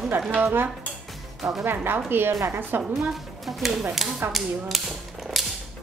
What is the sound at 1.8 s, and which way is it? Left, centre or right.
Speech, right.